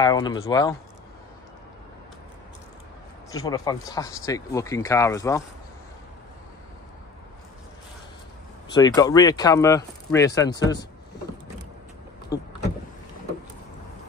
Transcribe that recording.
On them as well. Just what a fantastic looking car as well. So you've got rear camera, rear sensors.